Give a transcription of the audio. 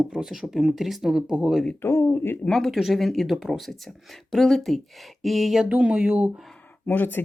Просить, щоб йому тріснули по голові, то, мабуть, уже він і допроситься. Прилетить. І я думаю, може, це.